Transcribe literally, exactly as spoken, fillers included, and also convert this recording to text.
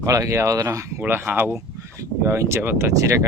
ಒಳಗೆ ಯಾವ್ದಾರ ಹುಳ, ಹಾವು ಯಾವ ಇಂಚೆ ಬತ್ತ ಚೀರೆ.